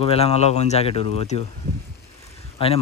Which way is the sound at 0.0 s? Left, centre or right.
Centre.